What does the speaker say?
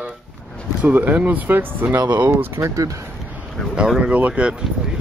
So the N was fixed and now the O was connected. Now we're gonna go look at